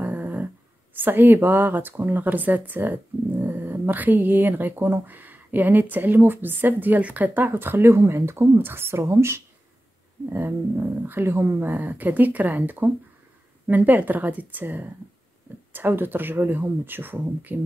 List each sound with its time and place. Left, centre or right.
0.0 s humming: right
1.0 s speech: right
10.3 s speech: right
11.7 s speech: right